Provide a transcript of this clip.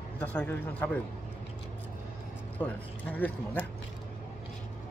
野菜と一緒に食べる。そうですね、ぜひもね。